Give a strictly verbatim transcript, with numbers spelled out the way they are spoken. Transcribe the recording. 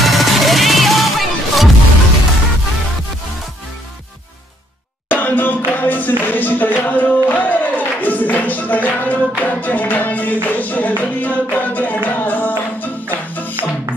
का इस देश का यारो, इस देश का यारो क्या कहना, ये देश है दुनिया का गहना।